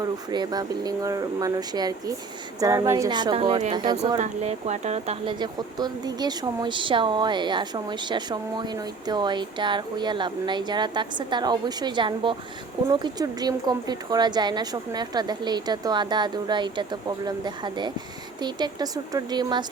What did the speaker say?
উপরে বা বিল্ডিংয়ের মানুষে আর কি, যারা নিজস্ব ঘর থাকে, ঘর তাহলে কোয়ার্টার তাহলে যে কত দিকে সমস্যা হয় আর সমস্যার সম্মুখীন হইতে হয়, এটা আর হইয়া লাভ নাই। যারা থাকছে তারা অবশ্যই জানবো, কোনো কিছু ড্রিম কমপ্লিট করা যায় না। স্বপ্ন একটা দেখলে এটা তো আধা আধুরা, এটা তো প্রবলেম দেখা দেয়। তো এটা একটা ছোট্ট ড্রিম।